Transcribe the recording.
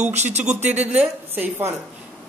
സൂക്ഷിച്ച് കുത്തിയിട്ടുണ്ട്, സേഫാണ്.